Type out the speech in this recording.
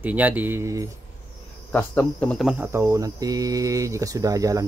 Intinya di custom teman-teman, atau nanti jika sudah jalan.